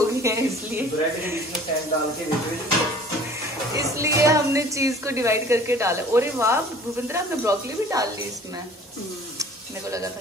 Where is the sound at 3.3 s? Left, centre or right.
Centre.